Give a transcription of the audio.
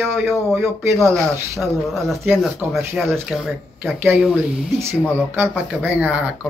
Yo pido a las tiendas comerciales que aquí hay un lindísimo local para que vengan a